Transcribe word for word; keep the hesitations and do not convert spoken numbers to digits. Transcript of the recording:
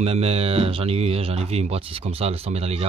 Même euh, j'en ai eu, j'en ai vu une boîte six comme ça, laisse tomber dans les gars.